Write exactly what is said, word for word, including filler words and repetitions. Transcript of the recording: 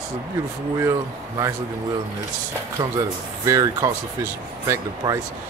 It's a beautiful wheel, nice looking wheel, and it comes at a very cost efficient, effective price.